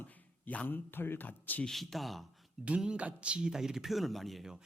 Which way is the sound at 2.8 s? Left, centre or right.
Right.